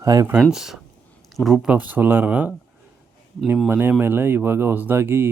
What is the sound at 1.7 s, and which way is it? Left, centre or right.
Speech, right.